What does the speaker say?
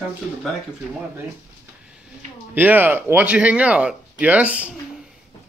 Come to the back if you want, babe. Yeah, why don't you hang out? Yes?